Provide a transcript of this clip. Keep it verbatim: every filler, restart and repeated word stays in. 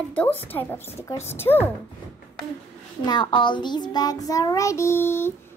Those type of stickers too. Now all these bags are ready.